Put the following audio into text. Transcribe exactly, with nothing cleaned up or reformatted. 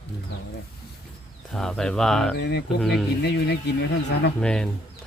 เขาเลย ถ้าแบบว่า ในกบในกินในอยู่ในกินไว้ท่านซะเนาะ แม่น.